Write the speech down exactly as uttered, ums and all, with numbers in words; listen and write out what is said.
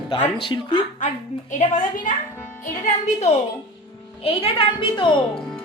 দারুণ শিল্পী। আর এটা বাজাবি না, এটা টানবি তো, এইটা টানবি তো।